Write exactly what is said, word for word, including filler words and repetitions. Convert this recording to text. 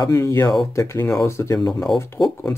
Haben hier auf der Klinge außerdem noch einen Aufdruck, und